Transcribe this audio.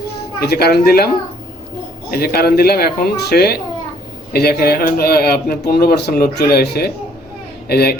এই যে কারেন্ট দিলাম, এই যে কারেন্ট দিলাম, এখন সে এই যে এখন আপনার 15% লোড চলে আসে। এই যে।